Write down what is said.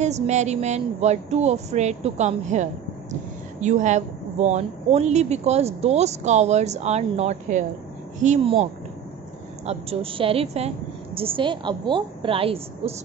His merry men were too afraid to come here. You have won only because those cowards are not here, he mocked. अब जो sheriff है, जिसे अब वो prize उस